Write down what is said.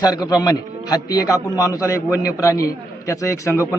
सारखं प्रमाणे हत्ती एक आपण माणसाला एक वन्य प्राणी आहे, त्याचं एक संगोपन.